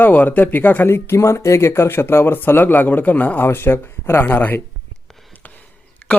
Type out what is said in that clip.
त्या पिकाखाली किमान 1 एकर क्षेत्रावर सलग लागवड करणं आवश्यक राहणार आहे.